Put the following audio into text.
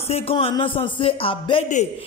Say come announce am say her birthday.